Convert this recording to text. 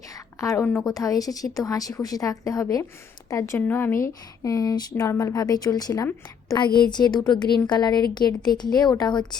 আর অন্য কোথাও এসেছি তো হাসি খুশি থাকতে হবে, তার জন্য আমি নর্মালভাবে চলছিলাম। তো আগে যে দুটো গ্রিন কালারের গেট দেখলে ওটা হচ্ছে।